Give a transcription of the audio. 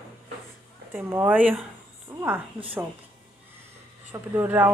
Temoia, tudo lá no shopping. Shopping Doral.